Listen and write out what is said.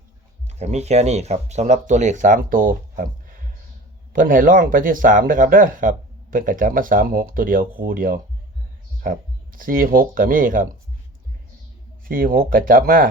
ก็มีแค่นี้ครับสำหรับตัวเลข3ตัวครับ เพิ่นให้ล่องไปที่3นะครับเด้อครับ เพิ่นก็จับมา36ตัวเดียวคู่เดียว ครับ46ก็มีครับ46ก็จับมา